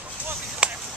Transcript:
Вот играет.